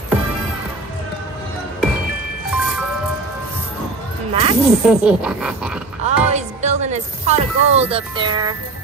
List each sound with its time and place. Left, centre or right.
2.5 s music: centre
4.3 s music: centre
4.6 s speech: centre
6.0 s speech: right